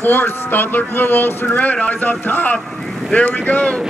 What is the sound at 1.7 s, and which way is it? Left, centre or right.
Speech, left.